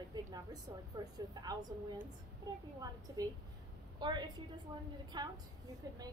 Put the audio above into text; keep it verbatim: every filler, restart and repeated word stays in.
Big numbers, so like first to a thousand wins, whatever you want it to be. Or if you're just learning to count, you could make